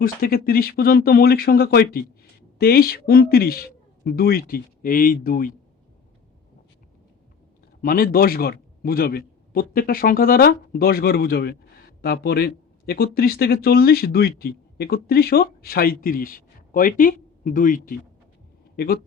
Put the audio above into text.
21 থেকে 30 পর্যন্ত মৌলিক সংখ্যা কয়টি? 23, 29, দুইটি। এই দুই মানে 10 ঘর বুঝাবে, প্রত্যেকটা সংখ্যা দ্বারা 10 ঘর বুঝাবে। তারপরে 31 থেকে 40 দুইটি, 31 ও 37 কয়টি? দুইটি।